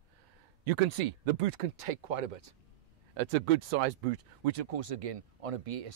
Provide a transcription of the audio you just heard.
You can see the boot can take quite a bit. It's a good sized boot, which of course again on a BS